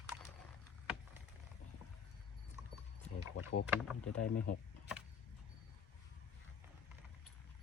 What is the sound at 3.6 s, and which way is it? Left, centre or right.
Speech, centre.